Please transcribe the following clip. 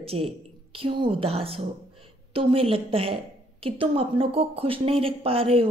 बच्चे क्यों उदास हो? तुम्हें लगता है कि तुम अपनों को खुश नहीं रख पा रहे हो।